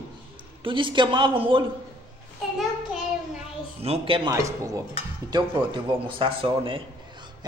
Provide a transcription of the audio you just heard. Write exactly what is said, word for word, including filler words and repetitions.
Tu disse que amava molho. Eu não quero mais. Não quer mais, povo. Então pronto, eu vou almoçar só, né?